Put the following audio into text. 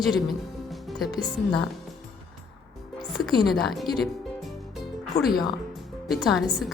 Zincirimin tepesinden sık iğneden girip buraya bir tane sık